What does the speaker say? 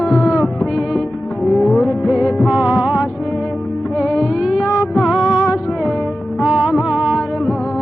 মুক্তি, ঊর্ধ্বে ভাসে এই আকাশে আমার।